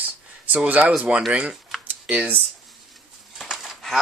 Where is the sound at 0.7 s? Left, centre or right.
Right.